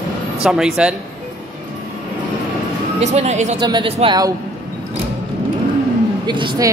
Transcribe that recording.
For some reason. This window is on move as well. You can just hear.